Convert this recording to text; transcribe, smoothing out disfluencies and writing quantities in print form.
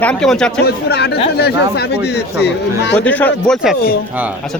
দাম কেমন চাচ্ছে? 3500 বলছে আজকে। হ্যাঁ। আচ্ছা।